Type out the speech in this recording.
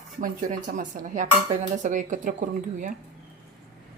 मंचुरियनचा मसाला. हे आपण पहिल्यांदा सगळं एकत्र करून घेऊया.